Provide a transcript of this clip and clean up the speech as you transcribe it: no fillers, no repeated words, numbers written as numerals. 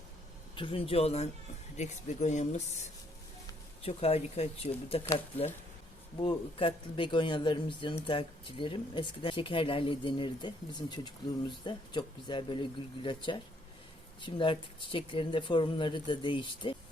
Turuncu olan Rex begonyamız çok harika açıyor. Bu da katlı. Bu katlı begonyalarımız canım takipçilerim eskiden şekerlerle denirdi bizim çocukluğumuzda. Çok güzel böyle gül gül açar. Şimdi artık çiçeklerin de formları da değişti.